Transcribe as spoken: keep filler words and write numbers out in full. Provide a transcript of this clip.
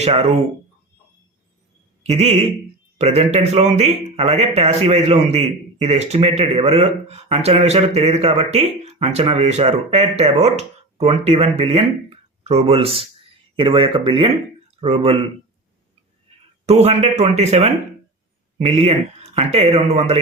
వేశారు. ఇది ప్రజెంట్ టెన్స్లో ఉంది, అలాగే ప్యాసివ్ వాయిస్లో ఉంది. ఇది ఎస్టిమేటెడ్, ఎవరు అంచనా వేశారో తెలియదు కాబట్టి అంచనా వేశారు. At about twenty one billion roubles, ఇరవై ఒక billion rouble. Two hundred twenty seven million అంటే రెండు వందల.